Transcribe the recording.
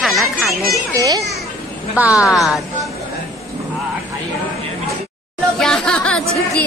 खाना खाने के बाद। यहाँ चुकी।